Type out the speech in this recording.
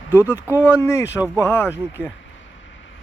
Додаткова ниша в багажнику.